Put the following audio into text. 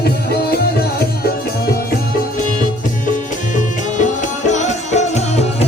महाराष्ट्र माझा.